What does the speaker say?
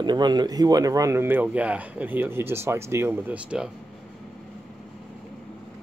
He wasn't a run-of-the-mill guy, and he just likes dealing with this stuff.